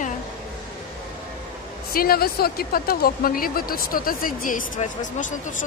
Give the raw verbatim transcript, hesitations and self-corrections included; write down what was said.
Сильно высокий потолок. Могли бы тут что-то задействовать. Возможно, тут что-то.